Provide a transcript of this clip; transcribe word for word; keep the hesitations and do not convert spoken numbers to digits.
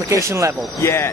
Application level. Yeah.